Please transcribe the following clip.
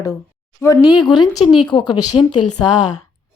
నీ గురించి నీకు ఒక విషయం తెలుసా?